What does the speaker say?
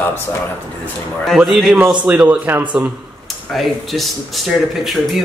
So I don't have to do this anymore. What do you do mostly to look handsome? I just stare at a picture of you.